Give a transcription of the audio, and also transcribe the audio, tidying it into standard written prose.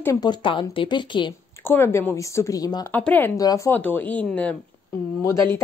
Importante perché, come abbiamo visto prima, aprendo la foto in modalità